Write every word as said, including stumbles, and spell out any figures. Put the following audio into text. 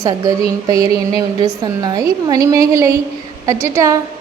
சகோதரியின் பெயர் என்னவென்று சொன்னாய்? மணிமேகலை. அடடா!